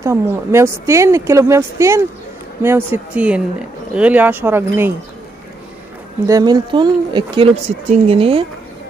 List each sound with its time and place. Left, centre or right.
0.0 s a woman's voice: centre
6.2 s speech: centre